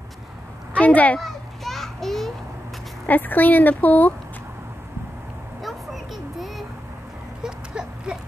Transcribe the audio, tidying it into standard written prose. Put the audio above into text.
Kenzo. That's cleaning the pool. Don't forget this.